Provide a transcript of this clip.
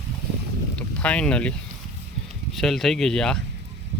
તો finally cell થઈ ગઈ છે આ.